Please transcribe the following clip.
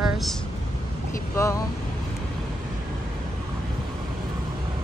People.